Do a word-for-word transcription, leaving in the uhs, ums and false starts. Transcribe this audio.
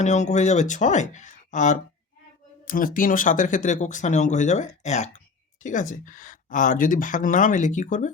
অঙ্ক হয়ে যাবে ছয়, আর তিন ও সাতের ক্ষেত্রে একক স্থানীয় অঙ্ক হয়ে যাবে এক, ঠিক আছে? আর যদি ভাগ না মেলে কী করবে?